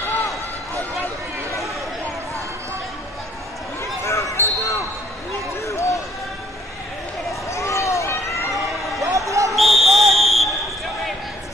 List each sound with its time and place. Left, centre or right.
4.0 s basketball bounce: left
5.7 s run: left
7.4 s run: left
9.0 s basketball bounce: right
9.5 s whistle: centre